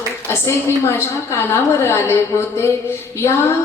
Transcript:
असेही माझ्या कानावर आले होते. या.